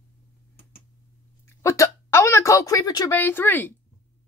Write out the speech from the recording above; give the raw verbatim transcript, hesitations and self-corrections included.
What the? I wanna call Creeper Troop eighty-three!